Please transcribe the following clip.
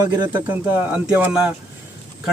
ಆಗಿರತಕ್ಕಂಥ ಅಂತ್ಯವನ್ನು.